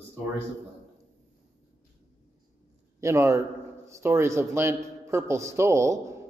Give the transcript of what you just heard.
Stories of Lent. In our Stories of Lent Purple Stole,